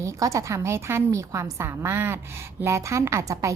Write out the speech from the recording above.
ก็จะทำให้ท่านมีความสามารถ และท่านอาจจะไป